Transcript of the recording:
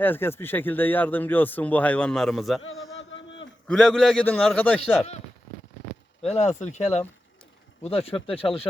Herkes bir şekilde yardımcı olsun bu hayvanlarımıza. Güle güle gidin arkadaşlar. Velhasıl kelam. Bu da çöpte çalışan.